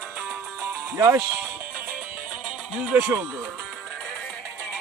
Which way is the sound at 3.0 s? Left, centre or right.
Right.